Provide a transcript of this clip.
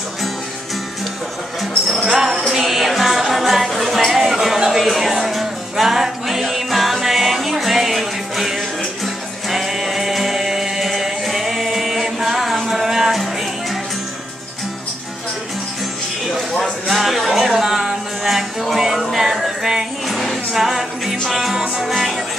Rock me, mama, like a wagon wheel. Rock me, mama, any way you feel. Hey, hey, mama, rock me. Rock me, mama, like the wind and the rain. Rock me, mama, like a